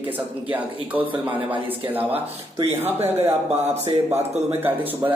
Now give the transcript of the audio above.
के साथ उनकी एक और फिल्म आने वाली है इसके अलावा। तो यहाँ पे अगर आपसे बात करूं मैं कार्तिक सुब्बाराज।